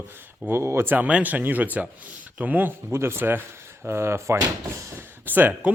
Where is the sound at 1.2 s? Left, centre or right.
Right.